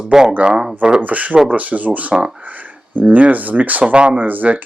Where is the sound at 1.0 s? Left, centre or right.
Right.